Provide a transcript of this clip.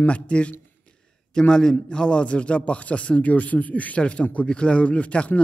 Qiymətdir. Deməli, hal-hazırda bağçasını görürsünüz, üç tərəfdən kubiklə hörülüb. Təxminən.